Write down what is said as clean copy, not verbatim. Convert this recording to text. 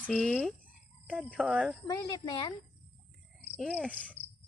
See? Tadpole. Maliliit na yan? Yes.